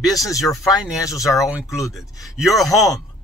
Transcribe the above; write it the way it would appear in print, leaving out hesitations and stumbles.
Business, your financials are all included. Your home.